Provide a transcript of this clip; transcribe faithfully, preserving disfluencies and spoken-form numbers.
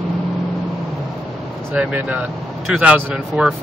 So I'm in a two thousand four.